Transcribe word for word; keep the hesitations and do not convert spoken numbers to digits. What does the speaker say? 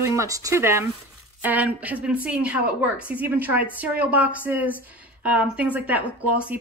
Doing much to them, and has been seeing how it works. He's even tried cereal boxes, um, things like that with glossy.